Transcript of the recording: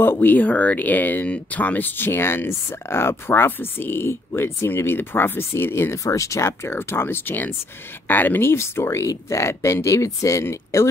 What we heard in Thomas Chan's prophecy, what seemed to be the prophecy in the first chapter of Thomas Chan's Adam and Eve story that Ben Davidson